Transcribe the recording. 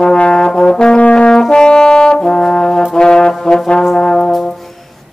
(no speech)